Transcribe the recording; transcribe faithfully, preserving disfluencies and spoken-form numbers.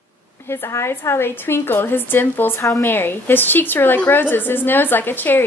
His eyes, how they twinkled, his dimples, how merry. His cheeks were like roses, his nose like a cherry.